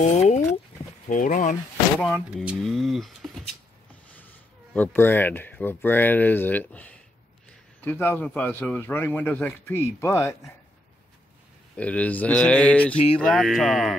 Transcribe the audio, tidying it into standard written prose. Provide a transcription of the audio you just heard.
Hold on, hold on. Ooh. What brand? What brand is it? 2005, so it was running Windows XP, but it is an HP laptop.